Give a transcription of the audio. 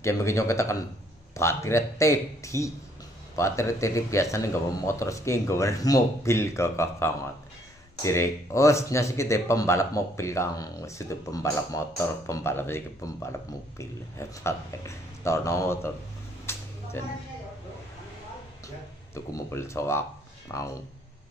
Kayak begini katakan baterai Teddy. Baterai Teddy biasanya nggak motor, siki nggawa mobil gagah banget. Jadi, oh, siki deh pembalap mobil kang, sudah pembalap motor, pembalap iki pembalap mobil hebat. Tono motor. Dan tuku mobil cowok mau.